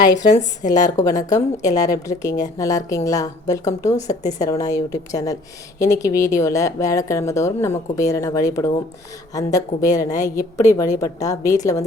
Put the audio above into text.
Hi friends, எல்லாருக்கும் வணக்கம். எல்லோரும் எப்படி இருக்கீங்க? நல்லா இருக்கீங்களா? Welcome to Sakthi Saravana YouTube channel. இன்றைக்கி வீடியோவில் வியாழக்கிழமை தோறும் நம்ம குபேரனை வழிபடுவோம். அந்த குபேரனை எப்படி வழிபட்டால் வீட்டில் வந்து